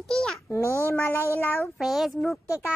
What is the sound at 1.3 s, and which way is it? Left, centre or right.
Child singing, left.